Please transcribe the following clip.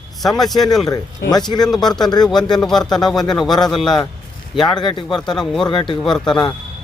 ಸಮಸ್ಯೆ ಏನಿಲ್ಲ ರೀ. ಮಸ್ಗಿಲಿಂದ ಬರ್ತಾನೆ ರೀ, ಒಂದಿನ ಬರ್ತಾನ, ಒಂದಿನ ಬರೋದಿಲ್ಲ. 2 ಗಂಟೆಗೆ ಬರ್ತಾನ, 3 ಗಂಟೆಗೆ ಬರ್ತಾನ.